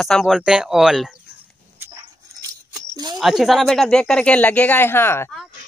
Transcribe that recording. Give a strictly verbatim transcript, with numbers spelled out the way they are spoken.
भाषा में बोलते हैं ऑल। अच्छे से ना बेटा देख करके लगेगा यहाँ।